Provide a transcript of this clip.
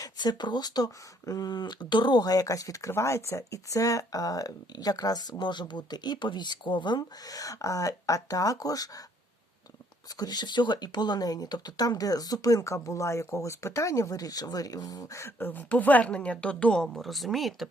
Це просто дорога якась відкривається, і це якраз може бути і по військовим, а також, скоріше всього, і полонені. Тобто там, де зупинка була якогось питання, повернення додому, розумієте?